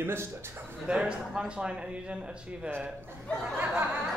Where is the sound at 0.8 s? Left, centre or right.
Centre.